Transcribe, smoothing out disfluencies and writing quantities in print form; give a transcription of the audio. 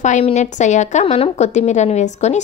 5 minutes అయ్యాక మనం కొత్తిమీరని వేసుకొని